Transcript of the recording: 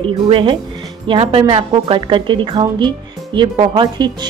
हुए हैं। यहाँ पर मैं आपको कट करके दिखाऊंगी। ये बहुत ही